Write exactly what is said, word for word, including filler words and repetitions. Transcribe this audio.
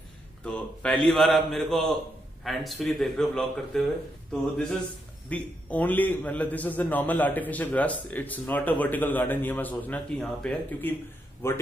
तो पहली बार आप मेरे को हैंड्स फ्री देख रहे हो व्लॉग करते हुए। तो this is the only, मतलब this is the normal artificial grass, it's not a vertical garden. ये मैं सोचना कि यहाँ पे है, क्योंकि।